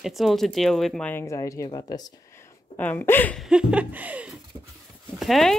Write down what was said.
It's all to deal with my anxiety about this. Okay.